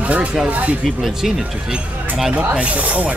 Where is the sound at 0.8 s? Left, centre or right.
Centre.